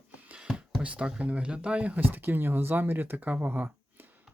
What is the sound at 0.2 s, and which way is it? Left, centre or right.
Music, right.